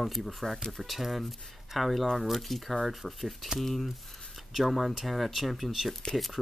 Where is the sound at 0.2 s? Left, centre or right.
Centre.